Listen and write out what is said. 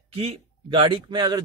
कि गाड़ी में अगर।